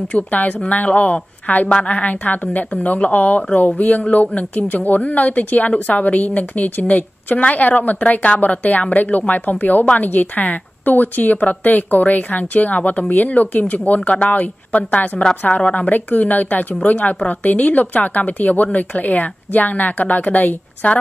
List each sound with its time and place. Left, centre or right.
0.1 s a woman's voice: left